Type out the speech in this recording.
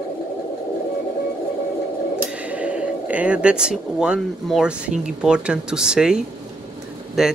And that's one more thing important to say, that